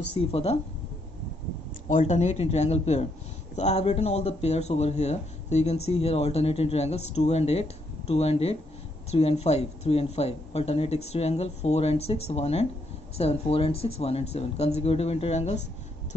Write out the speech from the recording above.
See for the alternate interangle pair. So I have written all the pairs over here. So you can see here alternate interangles 2 and 8, 2 and 8, 3 and 5, 3 and 5. Alternate exterior angle 4 and 6, 1 and 7, 4 and 6, 1 and 7. Consecutive interangles